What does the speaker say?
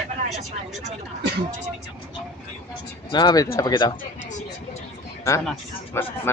Nah, apa itu? Apa kita? Hah? Panas.